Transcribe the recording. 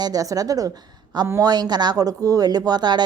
దశరథుడు అమ్మో ఇంక నా కొడుకు వెళ్ళిపోతాడని.